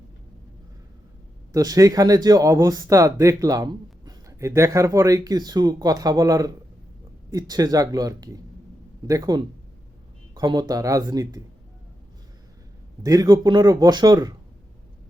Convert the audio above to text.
তো সেইখানে যে অবস্থা দেখলাম, এই দেখার পরেই কিছু কথা বলার ইচ্ছে জাগলো আর কি। দেখুন ক্ষমতা, রাজনীতি, দীর্ঘ 15 বছর।